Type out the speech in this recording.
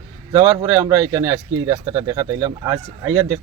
যাওয়ার পরে আমরা এখানে আজকে এই রাস্তাটা দেখা তাইলাম। আজ আইয়া।